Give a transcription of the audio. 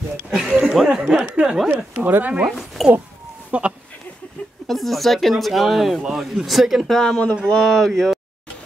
What? What? What? What? What? Oh. That's the second time. Second time on the vlog, yo.